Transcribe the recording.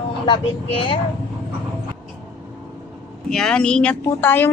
Love and Care. Yan, ingat po tayong.